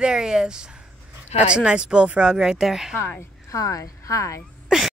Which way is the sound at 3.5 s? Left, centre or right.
Left.